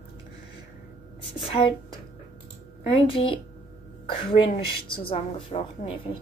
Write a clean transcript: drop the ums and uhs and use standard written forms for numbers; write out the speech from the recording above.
Es ist halt irgendwie cringe zusammengeflochten. Nee, finde ich.